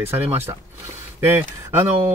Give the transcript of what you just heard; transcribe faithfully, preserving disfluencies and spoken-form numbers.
されました。で、あの